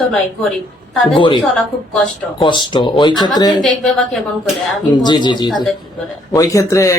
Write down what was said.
নয়, গরিব, তাদের গরিব। চলা খুব কষ্ট। কষ্ট। ওই ক্ষেত্রে আমাকে দেখবে বা কেমন করে, আমি জি। তাদের কি করে? ওই ক্ষেত্রে।